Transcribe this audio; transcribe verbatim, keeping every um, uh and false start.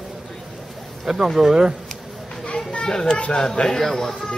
That don't go there. You got it upside down. You gotta watch the